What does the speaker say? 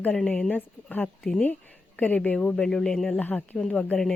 ಒಗ್ಗರಣೆಯನ್ನು ಹಾಕ್ತೀನಿ. ಕರಿಬೇವು, ಬೆಳ್ಳುಳ್ಳಿಯನ್ನೆಲ್ಲ ಹಾಕಿ ಒಂದು ಒಗ್ಗರಣೆ.